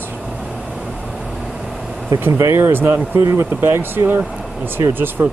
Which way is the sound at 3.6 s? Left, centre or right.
Right.